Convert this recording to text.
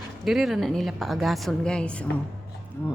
Diri ra na nila paagason, guys. Oh. Oh.